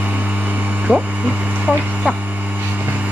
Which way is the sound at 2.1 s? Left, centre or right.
Right.